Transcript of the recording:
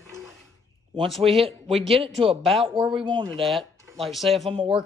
Once we get it to about where we want it at, like say if I'm gonna work